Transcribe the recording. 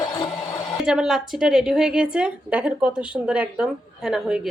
যে আমার লাচ্ছিটা রেডি হয়ে গিয়েছে, দেখেন কত সুন্দর একদম ফেনা হয়ে গিয়েছে।